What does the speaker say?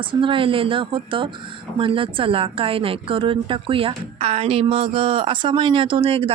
राहिलेलं होतं, म्हणलं चला काय नाही करून टाकूया. आणि मग असा महिन्यातून एकदा.